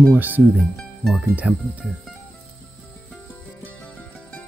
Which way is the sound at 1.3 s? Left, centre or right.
Right.